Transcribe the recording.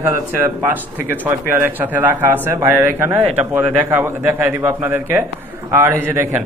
দেখা যাচ্ছে 5 থেকে 6 পেয়ার একসাথে রাখা আছে ভাইয়ের এখানে, এটা পরে দেখাই দিব আপনাদেরকে। আর এই যে দেখেন।